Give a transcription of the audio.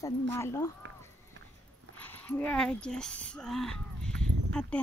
San Malo. We are just